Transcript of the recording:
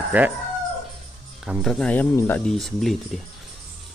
Kayak kampret ayam minta disembelih itu dia.